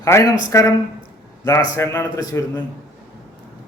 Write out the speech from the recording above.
Hi, നമസ്കാരം. ദാസേട്ടനാണ് തൃശ്ശൂരിൽ നിന്ന്.